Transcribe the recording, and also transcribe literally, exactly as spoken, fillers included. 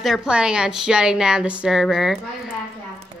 They're planning on shutting down the server. Join back after.